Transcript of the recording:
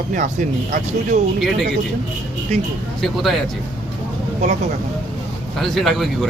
আপনি আসেননি আজকেও যে অনুষ্ঠানটা ডেকেছে? করছেন টিঙ্কু। সে কোথায় আছে? পলাতক এখন। তাহলে সে ডাকবে কি করে?